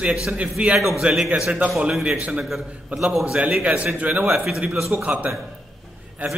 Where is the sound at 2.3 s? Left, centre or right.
Centre.